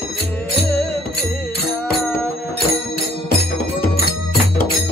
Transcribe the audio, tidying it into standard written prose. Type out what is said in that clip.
देवी.